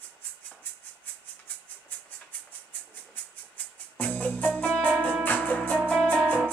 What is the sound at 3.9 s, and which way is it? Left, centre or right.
Music, left.